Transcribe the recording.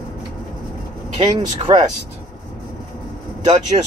King's Crest, Dutchess.